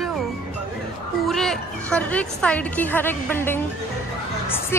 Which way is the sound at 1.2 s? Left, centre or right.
Centre.